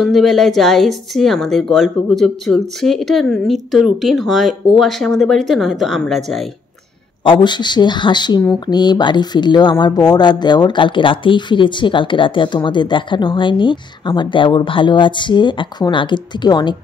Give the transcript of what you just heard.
সন্ধেবেলায় যা এসছে, আমাদের গল্প গুজব চলছে। এটা নিত্য রুটিন হয়, ও আসে আমাদের বাড়িতে, নয়তো আমরা যাই। অবশেষে হাসি মুখ নিয়ে বাড়ি ফিরলো আমার বর আর দেওর। কালকে রাতেই ফিরেছে, কালকে রাতে আর তোমাদের দেখানো হয়নি। আমার দেওর ভালো আছে এখন, আগের থেকে অনেক।